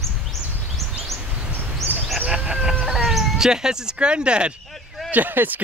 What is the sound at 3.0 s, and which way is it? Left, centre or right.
Speech, centre.